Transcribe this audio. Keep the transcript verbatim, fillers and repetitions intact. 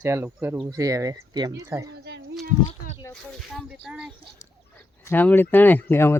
ચાલુ કરવું છે હવે, કેમ થાય. સાંભળી તણે ગામ.